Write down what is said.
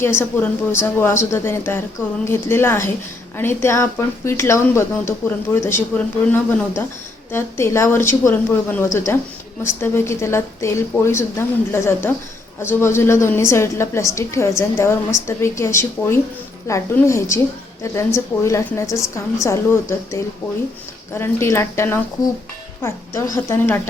असा पुरणपोळीचा गोळासुद्धा त्याने तयार करून घेतलेला आहे. आणि त्या आपण पीठ लावून बनवतो पुरणपोळी, तशी पुरणपोळी न बनवता त्या तेलावरची पुरणपोळी बनवत होत्या. मस्तपैकी त्याला तेलपोळीसुद्धा म्हटलं जातं. आजूबाजूला दोन्ही साईडला प्लॅस्टिक ठेवायचं आणि त्यावर मस्तपैकी अशी पोळी लाटून घ्यायची. तर त्यांचं पोळी लाटण्याचंच काम चालू होतं, तेल पोळी, कारण ती लाटताना खूप पातळ हाताने लाटा.